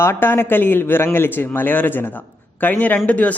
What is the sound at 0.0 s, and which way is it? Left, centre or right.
A man's voice, left.